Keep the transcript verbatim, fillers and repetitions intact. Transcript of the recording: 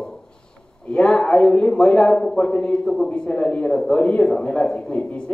यहाँ आयोगले महिलाहरूको प्रतिनिधित्वको विषयलाई लिएर दलीय झमेला झिक्ने विषय।